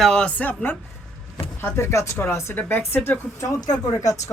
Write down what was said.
দেওয়া আছে, আপনার হাতের কাজ করা আছে। এটা ব্যাক সাইডটা খুব চমৎকার করে কাজ।